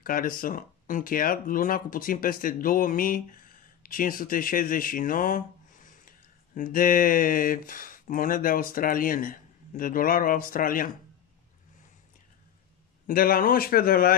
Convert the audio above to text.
Care s-a încheiat luna cu puțin peste 2569 de monede australiene, de dolarul australian. De la 19 dolari.